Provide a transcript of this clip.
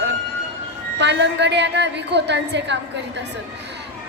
पालंगड या गावी खोतांचे काम करीत असत.